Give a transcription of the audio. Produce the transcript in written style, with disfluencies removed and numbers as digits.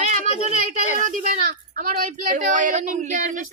আমার জন্য এটা যেন দিবে না, আমার ওই প্লেটে ওই নিমকি আর মিষ্টি।